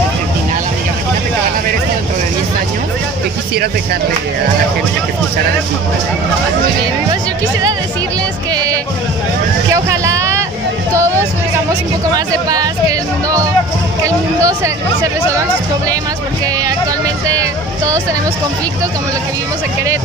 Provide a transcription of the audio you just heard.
El final, amiga, imagínate que van a ver esto dentro de 10 años. ¿Qué quisieras dejarle a la gente que escuchara de ti? Muy bien, pues yo quisiera decirles que ojalá todos tengamos un poco más de paz, que el mundo se resuelvan sus problemas, porque actualmente todos tenemos conflictos como lo que vivimos en Querétaro.